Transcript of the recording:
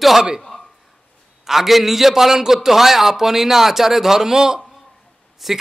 হবে। আগে নিজে পালন করতে হয়, আপনি না আচারে ধর্ম।